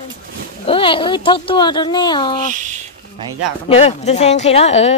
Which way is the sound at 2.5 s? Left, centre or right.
Right.